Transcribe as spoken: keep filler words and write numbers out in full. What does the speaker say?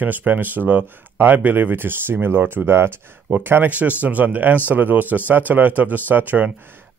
Peninsula. I believe it is similar to that. Volcanic systems on the Enceladus, the satellite of the Saturn.